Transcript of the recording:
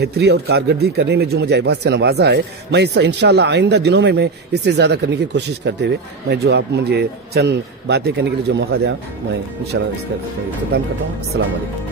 बेहतरी और कारकर्दगी करने में जो मुझे एवाज़ से नवाजा है, मैं इस इंशाअल्लाह आइंदा दिनों में मैं इससे ज़्यादा करने की कोशिश करते हुए मैं जो आप मुझे चंद बातें करने के लिए जो मौका दिया, मैं इंशाअल्लाह इसका इख्तिताम करता हूँ। अस्सलाम वालेकुम।